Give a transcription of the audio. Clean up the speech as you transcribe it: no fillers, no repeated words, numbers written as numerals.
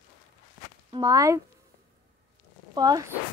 My first.